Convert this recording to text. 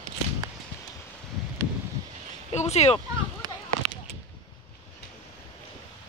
이거 보세요.